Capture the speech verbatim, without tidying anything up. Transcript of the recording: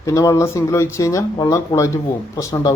പിന്നെ വെള്ളം സിങ്കിൽ ഒഴിച്ച് കഴിഞ്ഞാൽ വെള്ളം കൂളായിട്ട് പോകും, പ്രശ്നം ഉണ്ടാവില്ല.